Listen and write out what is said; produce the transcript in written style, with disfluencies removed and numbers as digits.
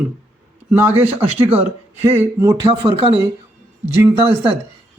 नागेश आष्टीकर हे मोठ्या फरकाने जिंकताना दिसत आहेत.